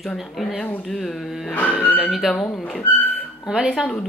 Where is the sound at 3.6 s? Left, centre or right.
Centre.